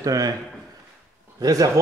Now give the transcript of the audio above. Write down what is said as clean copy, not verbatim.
Un réservoir.